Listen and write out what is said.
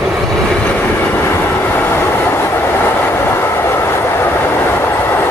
(no speech)